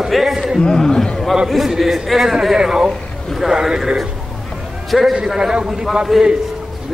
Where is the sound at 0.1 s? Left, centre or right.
Centre.